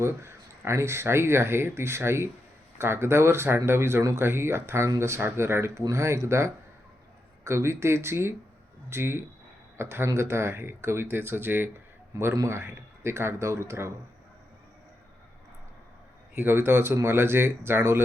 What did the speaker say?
आणि शाई जी आहे ती शाई कागदावर सांडावी, जणू काही अथांग सागर. आणि पुन्हा एकदा कवितेची जी अथांगता आहे, कवितेचं जे मर्म आहे ते कागदावर उतरावं. ही कविता वाचून मला जे जाणवलं.